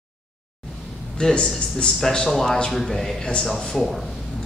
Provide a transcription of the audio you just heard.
This is the Specialized Roubaix SL4.